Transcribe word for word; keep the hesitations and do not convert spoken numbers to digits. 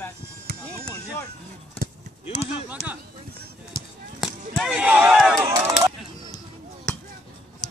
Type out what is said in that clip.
Use it. There you go.